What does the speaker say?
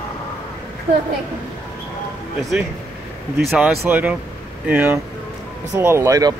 Is he? These eyes light up? Yeah. There's a lot of light up.